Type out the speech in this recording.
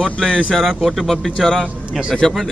కోర్టులో వేసారా? కోర్టు పంపించారా? చెప్పండి.